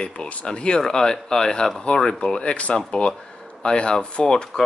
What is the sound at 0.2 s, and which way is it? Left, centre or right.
Speech, left.